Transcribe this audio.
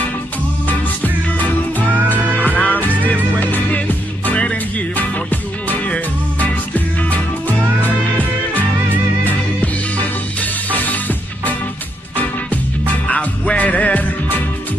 And I'm still waiting, waiting here for you, yeah. I've waited.